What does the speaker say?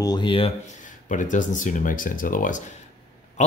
Here, but it doesn't seem to make sense otherwise.